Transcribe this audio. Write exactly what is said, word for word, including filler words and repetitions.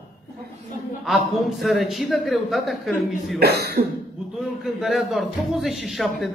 Acum, sărăcit de greutatea cărămizilor, butoiul cântărea doar douăzeci și șapte.